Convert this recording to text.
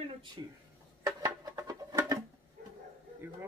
Minutinho. E vamos.